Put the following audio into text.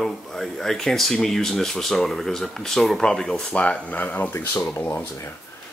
I can't see me using this for soda because the soda will probably go flat, and I don't think soda belongs in here.